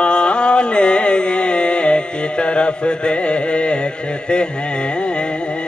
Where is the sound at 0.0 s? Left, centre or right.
Left.